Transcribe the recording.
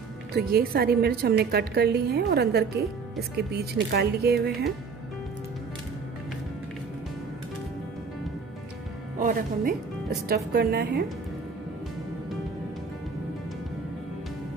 तो ये सारी मिर्च हमने कट कर ली है और अंदर के इसके बीज निकाल लिए हुए हैं। और अब हमें स्टफ़ करना है।